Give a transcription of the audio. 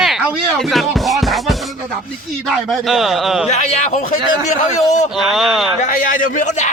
เอาเงี้ยวิดีโอคอลถามว่าระดับนิกกี้ได้ไหม เออเออ อย่าอย่าผมเคยเจอเมียเขาอยู่ อ๋อ อย่าอย่าเดี๋ยวเมียเขาด่า